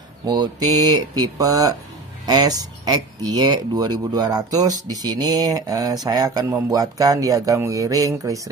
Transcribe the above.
Multi tipe SXY 2200. Di sini saya akan membuatkan diagram wiring.